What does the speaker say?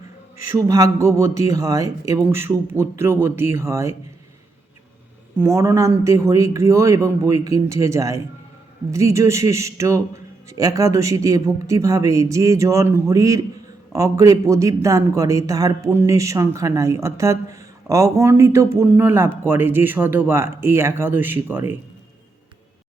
সুভাগ্যবতী হয় এবং সুপুত্রবতী হয়, মরণান্তে হরিগৃহ এবং বৈকুণ্ঠে যায়। দ্বিজশ্রেষ্ঠ একাদশীতে ভক্তিভাবে যে জন হরির অগ্রে প্রদীপ দান করে তাহার পুণ্যের সংখ্যা নাই, অর্থাৎ অগণিত পুণ্য লাভ করে যে সধবা এই একাদশী করে।